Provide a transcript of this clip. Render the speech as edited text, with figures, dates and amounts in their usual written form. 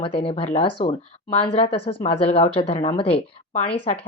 क्षमतेने भरला असून मांजरा तसंच माजलगावच्या धरणामध्ये पाणीसाठ्या.